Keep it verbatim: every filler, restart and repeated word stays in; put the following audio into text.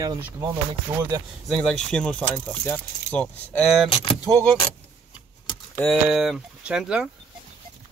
Jahre nicht gewonnen oder nichts geholt, ja. Deswegen sage ich vier null für Eintracht, ja. So, ähm, Tore, ähm, Chandler.